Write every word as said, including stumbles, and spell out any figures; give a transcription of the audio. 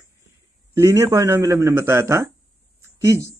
linear polynomial हमने बताया था कि